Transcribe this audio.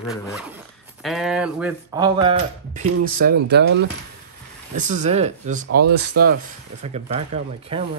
Rid of it. And with all that being said and done, this is it. Just all this stuff. If I could back out my camera.